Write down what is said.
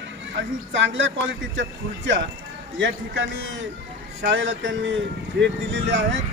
अशी चांगल्या क्वालिटीच्या खुर्च्या या ठिकाणी शाळेला त्यांनी भेट दिलेली आहेत.